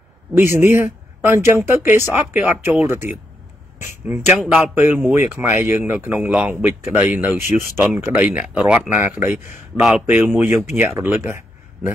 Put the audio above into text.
Business ដល់អញ្ចឹងទៅគេស្អប់គេអត់ចូលទៅទៀត។ អញ្ចឹងដល់ពេលមួយខ្មែរយើងនៅក្នុង Long Beach ក្តីនៅ Houston ក្តីអ្នករដ្ឋណាក្តីដល់ពេលមួយយើងភ្ញាក់រលឹក។